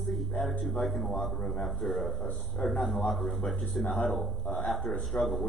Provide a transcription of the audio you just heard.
The attitude like in the locker room after or not in the locker room, but just in the huddle after a struggle?